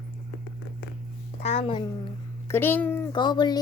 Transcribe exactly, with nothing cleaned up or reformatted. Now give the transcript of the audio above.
다음은 그린 고블린.